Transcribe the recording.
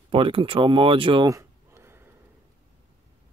Body control module.